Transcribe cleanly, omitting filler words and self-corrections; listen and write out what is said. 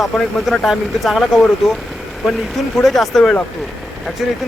आपण एक म्हणतो ना टायमिंग, तो चांगला कवर होतो, पण इथून पुढे जास्त वेळ लागतो. ॲक्च्युली इथून.